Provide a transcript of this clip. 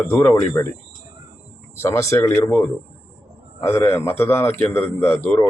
ದೂರ ಉಳಿಬೇಡಿ. ಸಮಸ್ಯೆಗಳಿರ್ಬೋದು, ಆದರೆ ಮತದಾನ ಕೇಂದ್ರದಿಂದ ದೂರ.